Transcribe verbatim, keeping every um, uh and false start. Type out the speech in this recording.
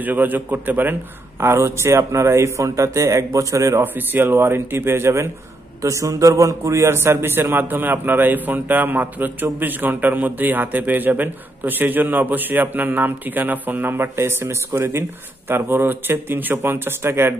যোগাযোগ করতে পারেন। আর হচ্ছে আপনারা এই ফোনটাতে এক বছরের অফিসিয়াল ওয়ারেন্টি পেয়ে যাবেন। তো সুন্দরবন কুরিয়ার সার্ভিসের মাধ্যমে আপনারা এই ফোনটা মাত্র চব্বিশ ঘন্টার মধ্যেই হাতে পেয়ে যাবেন। তো সেই জন্য অবশ্যই আপনার নাম, ঠিকানা, ফোন নাম্বারটা S M S করে দিন। তারপর হচ্ছে তিনশো পঞ্চাশ টাকা।